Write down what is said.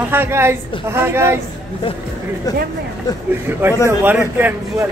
Haha guys, haha guys. होइन, भरे।